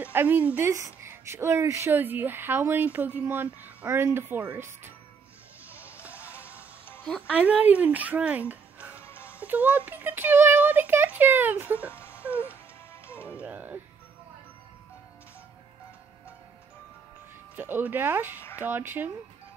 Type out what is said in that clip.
I mean, this literally shows you how many Pokemon are in the forest. I'm not even trying. It's a wild Pikachu! I want to catch him! Oh my god. The Odash, dodge him.